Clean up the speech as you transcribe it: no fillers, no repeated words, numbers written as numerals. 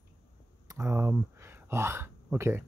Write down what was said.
Okay.